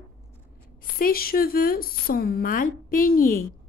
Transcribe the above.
Ses cheveux sont mal peignés.